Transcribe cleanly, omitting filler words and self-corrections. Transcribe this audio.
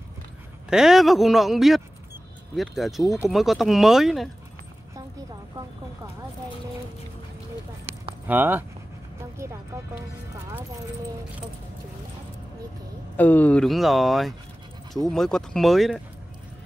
Thế mà cũng nó cũng biết. Biết cả chú cũng mới có tóc mới này. Trong khi đó con không có ở đây lên như vậy. Hả? Trong khi đó con không có ở đây lên con phải chú ếch như thế. Ừ đúng rồi. Chú mới có tóc mới đấy.